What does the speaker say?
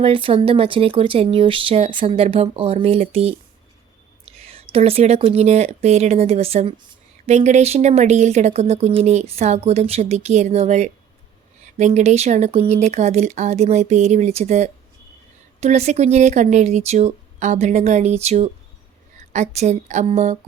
അവൾ സ്വന്തം അച്ഛനെക്കുറിച്ച് അന്വേഷിച്ച സന്ദർഭം ഓർമ്മയിലെത്തി. തുളസിയുടെ കുഞ്ഞിന് പേരിടുന്ന ദിവസം വെങ്കടേഷിന്റെ മടിയിൽ കിടക്കുന്ന കുഞ്ഞിനെ സാകൂതം ശ്രദ്ധിക്കുകയായിരുന്നു അവൾ. വെങ്കടേഷാണ് കുഞ്ഞിന്റെ കാതിൽ ആദ്യമായി പേര് വിളിച്ചത്. തുളസി കുഞ്ഞിനെ കണ്ണെഴുതിച്ചു, ആഭരണങ്ങൾ അണിയിച്ചു. അച്ഛൻ, അമ്മ,